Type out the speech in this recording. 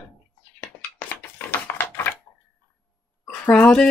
Crowded.